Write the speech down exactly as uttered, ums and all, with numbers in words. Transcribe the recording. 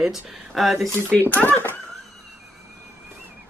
Uh, this is the... Ah!